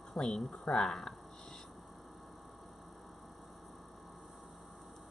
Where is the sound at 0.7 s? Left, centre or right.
Centre.